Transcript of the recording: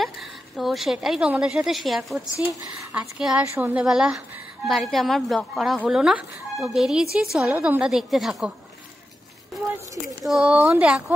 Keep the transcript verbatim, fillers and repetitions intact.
তো সেটাই তোমাদের সাথে শেয়ার করছি। আজকে আর সন্ধেবেলা বাড়িতে আমার ব্লগ করা হলো না, তো বেরিয়েছি, চলো তোমরা দেখতে থাকো। তো দেখো।